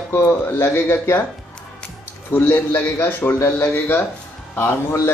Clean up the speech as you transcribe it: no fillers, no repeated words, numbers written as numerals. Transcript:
आपको लगेगा क्या, फुल लेंथ लगेगा, शोल्डर लगेगा, आर्म होल।